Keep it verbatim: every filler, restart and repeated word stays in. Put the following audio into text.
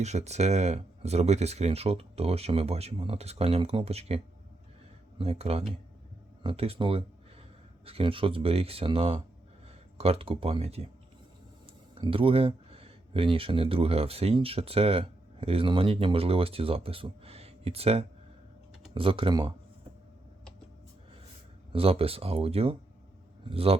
Це зробити скріншот того, що ми бачимо, натисканням кнопочки на екрані. Натиснули, скріншот зберігся на картку пам'яті. Друге, вірніше, не друге, а все інше, це різноманітні можливості запису. І це, зокрема, запис аудіо, запис.